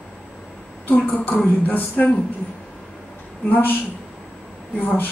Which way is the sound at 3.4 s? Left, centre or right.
Left.